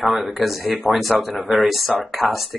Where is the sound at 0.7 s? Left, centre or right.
Right.